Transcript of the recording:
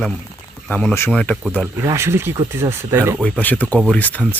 নামানোর সময় একটা কোদাল। এরা আসলে কি করতে যাচ্ছে তাই? আর ওই পাশে তো কবরস্থান।